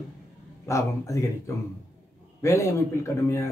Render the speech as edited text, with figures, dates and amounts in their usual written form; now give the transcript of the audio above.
லாபம் அதிகரிக்கும். வேலை அமைப்பில் கடுமையாக.